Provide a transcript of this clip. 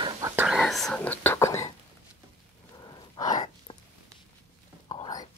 まあ、とりあえずさ、塗っとくね。はい。ほら、いっ